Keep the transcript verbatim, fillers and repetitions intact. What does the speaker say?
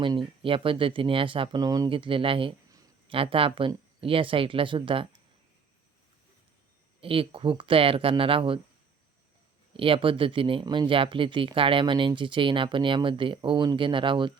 मणी या पद्धतीने असं आपण ओवून घेतलेलं आहे. आता आपण या साईडला सुद्धा एक हुक तयार करणार आहोत या पद्धतीने, म्हणजे आपली ती काळ्या मण्यांची चेन आपण यामध्ये ओवून घेणार आहोत.